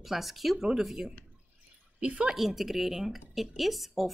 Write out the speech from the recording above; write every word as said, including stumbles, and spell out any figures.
plus cube root of u. Before integrating, it is of